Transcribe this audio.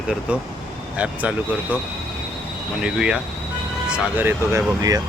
करतो, ॲप चालू करतो, मग निघूया. सागर येतो काय बघूया.